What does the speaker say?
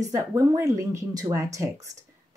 Is that when we're linking to our text,